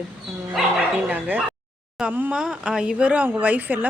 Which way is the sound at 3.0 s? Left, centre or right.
Right.